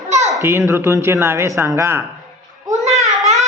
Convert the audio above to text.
तीन ऋतूंची नावे सांगा. उन्हाळा.